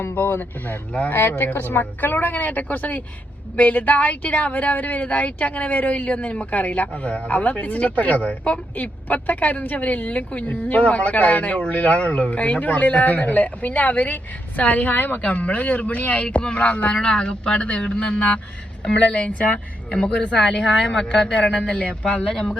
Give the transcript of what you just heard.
സംഭവം. പിന്നെ എല്ലാവർക്കും ഏറ്റക്കുറച്ച് മക്കളോട് അങ്ങനെ ഏറ്റക്കുറച്ച് വലുതായിട്ട് അവരവര് വലുതായിട്ട് അങ്ങനെ വരുമോ ഇല്ലയോ എന്ന് നമുക്കറിയില്ല. അതെ, അത് പിന്നത്തെ കഥ. ഇപ്പത്തെ കാര്യം വെച്ചാൽ അവരെല്ലാം കുഞ്ഞു ഇപ്പൊ നമ്മളെ മക്കളാണ്, കൈന്റെ ഉള്ളിലാണുള്ളത്. പിന്നെ കൈന്റെ ഉള്ളിലാണുള്ളത്. പിന്നെ അവര് സാലിഹായ മക്കൾ. നമ്മള് ഗർഭിണിയായിരിക്കുമ്പോ നമ്മൾ അള്ളാനോട് ആകപ്പാട് തേടുന്ന നമ്മളല്ലേ വെച്ചാ നമുക്കൊരു സാലിഹായ മക്കളെ തരണം എന്നല്ലേ. അപ്പൊ അള്ള നമുക്ക്.